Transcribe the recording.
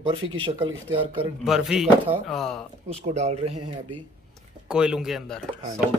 बर्फी की शक्ल इख्तियार कर बर्फी था, उसको डाल रहे हैं अभी कोयलों के अंदर।